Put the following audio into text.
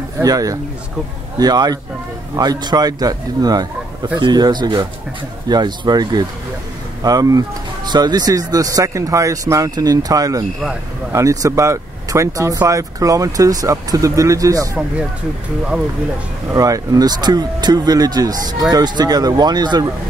Everything is cooked. Yeah, I tried that, didn't I, a few years ago. Yeah, it's very good. So this is the second highest mountain in Thailand. Right. And it's about 25 kilometers up to the villages. Yeah, from here to our village. Right, and there's two villages close together. One is a